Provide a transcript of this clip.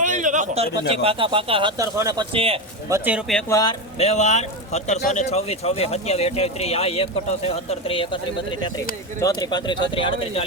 1725 પાકા પાકા, 1725, 25 રૂપિયા એક વાર, બે વાર, 1726, 26, 27, 28, 30, આ એક કટો છે. 17, 30, 31, 32, 33, 34, 35, 36, 38, 40.